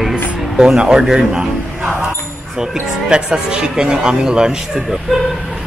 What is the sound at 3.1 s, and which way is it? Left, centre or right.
Speech, centre.